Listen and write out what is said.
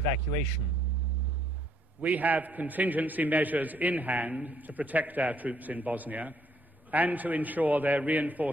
Evacuation. We have contingency measures in hand to protect our troops in Bosnia and to ensure their reinforcement.